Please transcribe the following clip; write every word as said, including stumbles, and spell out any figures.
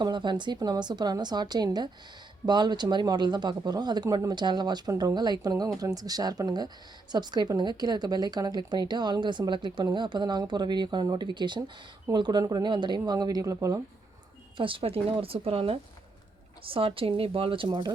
Kamala fancy. இப்போ நம்ம சூப்பரான ஷார்ட் செயினில் பால் வச்ச மாதிரி மாடல் தான் பார்க்க போகிறோம். அதுக்கு முன்னாடி நம்ம சேனலை வாட்ச் பண்ணுறவங்க லைக் பண்ணுங்கள், உங்கள் ஃப்ரெண்ட்ஸுக்கு ஷேர் பண்ணுங்கள், சப்ஸ்கிரைப் பண்ணுங்கள். கீழே இருக்க பெல் ஐக்கானை கிளிக் பண்ணிவிட்டு ஆளுங்கிற சிம்பலை கிளிக் பண்ணுங்கள். அப்போ தான் நாங்கள் போகிற வீடியோக்கான நோட்டிஃபிகேஷன் உங்களுக்கு உடனுக்குடனே வந்தடையும். வாங்க வீடியோக்குள்ளே போகலாம். ஃபர்ஸ்ட் பார்த்தீங்கன்னா ஒரு சூப்பரான ஷார்ட் செயின்லேயே பால் வச்ச மாடல்.